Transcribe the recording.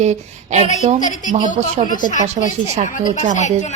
একদম মহব্বত শরবতের পাশাপাশি শাকটা হচ্ছে আমাদের।